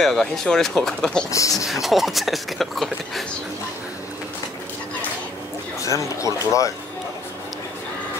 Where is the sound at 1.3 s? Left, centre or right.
Left.